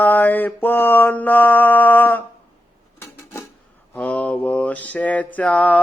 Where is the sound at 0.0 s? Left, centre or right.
Left.